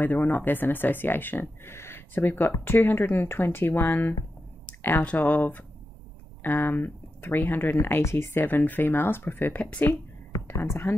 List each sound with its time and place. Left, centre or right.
0.0 s speech: left
4.6 s a sound: left
5.0 s speech: left
9.6 s speech: left
10.5 s speech: left